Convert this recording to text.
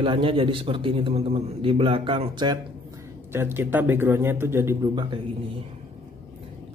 Tampilannya jadi seperti ini teman-teman. Di belakang chat kita backgroundnya itu jadi berubah kayak gini.